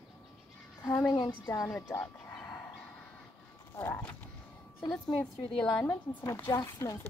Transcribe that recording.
Coming into downward dog. All right, so let's move through the alignment and some adjustments.